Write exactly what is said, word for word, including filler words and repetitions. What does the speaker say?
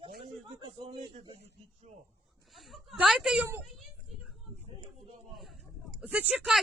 Позвонити дають нічого. Дайте йому. Зачекайте.